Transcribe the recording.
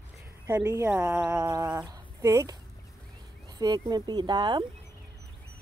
ហើយនេះ fig មានពីរដើម។